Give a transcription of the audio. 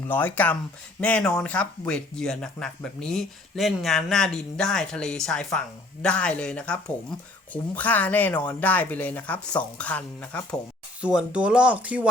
100 กรัม แน่นอนครับ weight เหยื่อหนักๆ แบบนี้เล่นงานหน้าดินได้ทะเลชายฝั่งได้เลยนะครับผมคุ้มค่าแน่นอนได้ไปเลยนะครับ 2 คันนะครับผม ส่วนตัวรอกที่